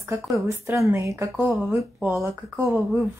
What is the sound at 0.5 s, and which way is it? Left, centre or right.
Speech, right.